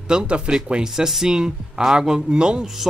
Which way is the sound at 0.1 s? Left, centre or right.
Centre.